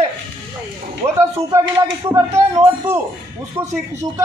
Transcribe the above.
वो तो सूखा गीला किसको करते हैं? नोट को। उसको सूखा।